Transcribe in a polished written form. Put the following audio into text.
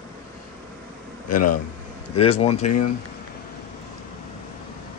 And it is 110.